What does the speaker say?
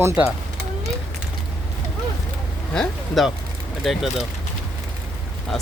কোনটা? হ্যাঁ দাও, এটা একটা দাও।